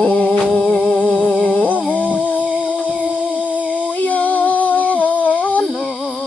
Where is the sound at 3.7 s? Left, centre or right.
Left.